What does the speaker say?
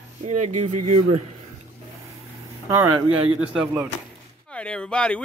Look at that goofy goober. All right, we gotta get this stuff loaded. All right, everybody, we